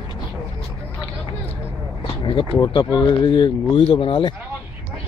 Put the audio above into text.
मैंने कहा पोता पोते की एक मूवी तो बना ले।